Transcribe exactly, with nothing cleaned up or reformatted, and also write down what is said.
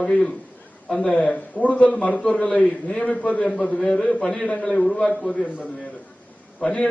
வகையில் அந்த கூடுதல் மருத்துவர்களை நியமிப்பது என்பது வேறு, பணியிடங்களை உருவாக்குவது என்பது வேறு. பணி.